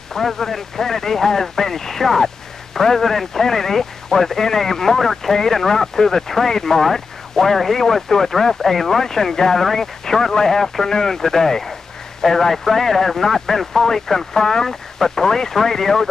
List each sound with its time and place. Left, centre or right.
0.1 s speech: centre